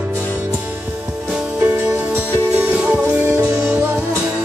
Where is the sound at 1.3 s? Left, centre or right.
Centre.